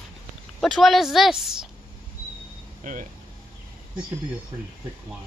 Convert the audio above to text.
Which one is this? Wait, wait. It can be a pretty thick line.